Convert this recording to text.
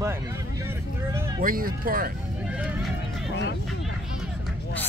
Button. Where you park?